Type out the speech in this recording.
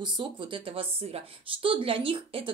Кусок вот этого сыра. Что для них это?